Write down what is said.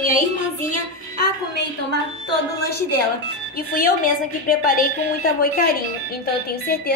Minha irmãzinha a comer e tomar todo o lanche dela. E fui eu mesma que preparei com muito amor e carinho. Então eu tenho certeza.